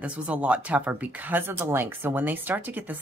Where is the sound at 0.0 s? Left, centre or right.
Centre.